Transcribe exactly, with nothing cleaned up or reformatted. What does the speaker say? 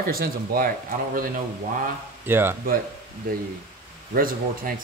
Sends them black. I don't really know why. Yeah. But the reservoir tanks.